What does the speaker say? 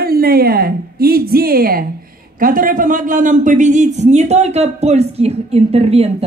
Идея, которая помогла нам победить не только польских интервентов.